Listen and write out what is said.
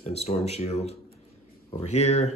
And Stormshield over here.